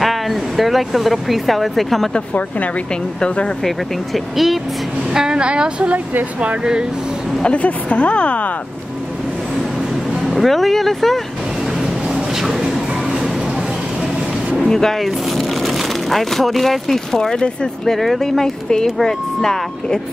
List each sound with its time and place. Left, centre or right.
0.0 s speech: centre
3.2 s a woman's voice: left
3.6 s speech: centre
5.1 s a woman's voice: centre
7.4 s a woman's voice: left
10.2 s speech: centre
11.8 s a sound: centre
14.7 s speech: centre